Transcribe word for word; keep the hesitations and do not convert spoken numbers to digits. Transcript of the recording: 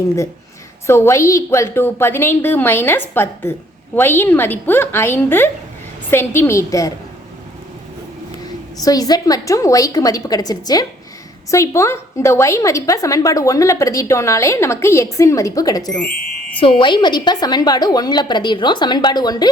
ஐந்து. So Y equal to பதினைந்து minus பத்து. ஒய்யின் மதிப்பு ஐந்து centimetre. So Z மற்றும் ஒய்க்கு மதிப்பு கிடச்சிருச்சு. ஸோ இப்போ இந்த ஒய் மதிப்பை சமன்பாடு ஒன்றில் பிரதிட்டோம்னாலே நமக்கு எக்ஸின் மதிப்பு கிடச்சிரும். ஸோ ஒய் மதிப்பை சமன்பாடு ஒன்றில் பிரதிடுறோம். சமன்பாடு ஒன்று.